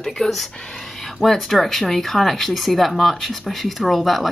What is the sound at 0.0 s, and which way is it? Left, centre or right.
A woman's voice, centre.